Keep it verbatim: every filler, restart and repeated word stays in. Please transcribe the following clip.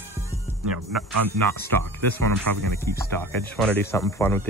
you know, not, not stock. This one I'm probably gonna keep stock. I just wanna do something fun with